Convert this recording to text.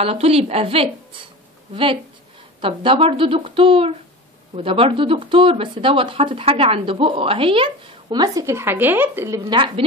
على طول يبقى vet، vet. طب ده برضو دكتور وده برضو دكتور، بس دوت حاطط حاجة عند بقه اهيت وماسك الحاجات اللي.